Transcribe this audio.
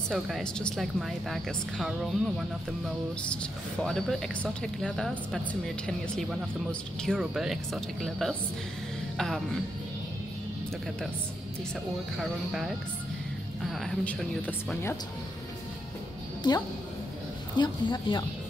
So guys, just like my bag is Karung, one of the most affordable exotic leathers, but simultaneously one of the most durable exotic leathers. Look at this. These are all Karung bags. I haven't shown you this one yet. Yeah.